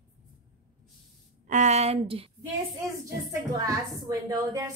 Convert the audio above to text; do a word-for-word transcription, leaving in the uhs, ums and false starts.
And this is just a glass window. There's